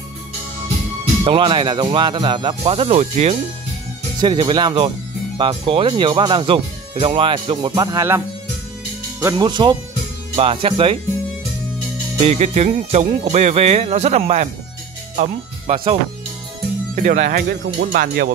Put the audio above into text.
Dòng loa này là dòng loa tức là đã quá rất nổi tiếng trên thị trường Việt Nam rồi và có rất nhiều các bác đang dùng. Thì dòng loa này sử dụng một bát 25 gân mút xốp và chép giấy. Thì cái tiếng trống của BV ấy, nó rất là mềm, ấm và sâu. Cái điều này Hai Nguyễn không muốn bàn nhiều.